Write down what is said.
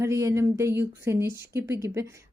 Kariyerimde yükseliş gibi gibi.